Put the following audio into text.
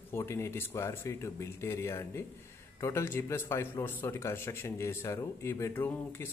1480 square feet built area అండి. Total G+5 floors తోటి construction చేశారు. ఈ బెడ్రూమ్కి.